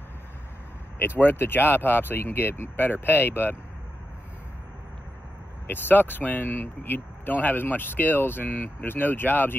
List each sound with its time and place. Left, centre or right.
0.9 s speech: left
5.7 s speech: left